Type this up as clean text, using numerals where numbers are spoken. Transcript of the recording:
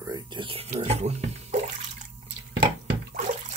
Right, this first one.